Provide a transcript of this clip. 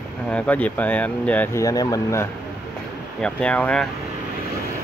Có dịp này anh về thì anh em mình gặp nhau ha.